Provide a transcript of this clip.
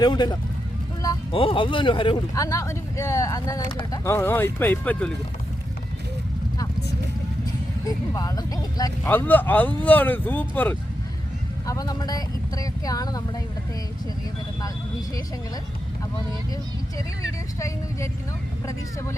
ഉണ്ടല്ല. ഉള്ള. ഓ, അതാണ് ഹരമുണ്ട്. എന്നാ ഒരു എന്നാ ഞാൻ ചോട്ടെ. ആ ആ, ഇപ്പ ചൊല്ലിക്കോ. അതാണ് സൂപ്പർ. അപ്പോൾ നമ്മുടെ ഇത്രയൊക്കെയാണ് നമ്മുടെ ഇവിടുത്തെ ചെറിയ പെരുന്നാൾ വിശേഷങ്ങൾ. അപ്പോൾ നിങ്ങൾക്ക് ഈ ചെറിയ വീഡിയോ ഇഷ്ടമായി എന്ന് വിചാരിക്കുന്നു. പ്രതീക്ഷിച്ച പോലെ.